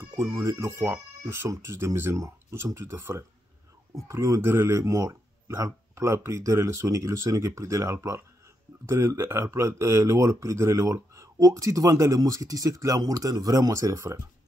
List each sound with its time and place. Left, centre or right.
0.2 s speech: right